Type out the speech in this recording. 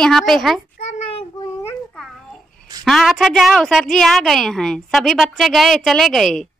यहाँ पे है। इसका नहीं, गुंजन का है। हाँ अच्छा जाओ, सर जी आ गए हैं, सभी बच्चे गए, चले गए।